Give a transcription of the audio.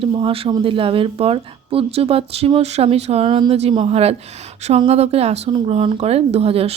মহাসমাধি লাভের পর পূজ্যপাদ শ্রীমৎ স্বামী স্মরণানন্দজি মহারাজ সংঘাধকের আসন গ্রহণ করেন 2000।